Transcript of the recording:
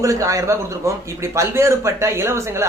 உங்களுக்கு 1000 ரூபாய் கொடுத்திருக்கோம். இப்படி பல்வேறுபட்ட இலவசங்களை.